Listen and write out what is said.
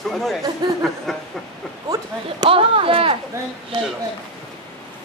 Good. Oh, yeah.